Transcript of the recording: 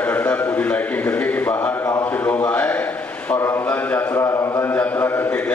करता है पूरी लाइटिंग करके कि बाहर गांव से लोग आए और रमजान यात्रा करके गए।